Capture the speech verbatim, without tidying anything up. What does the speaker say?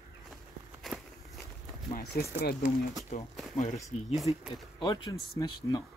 Моя сестра думает, что мой русский язык — это очень смешно.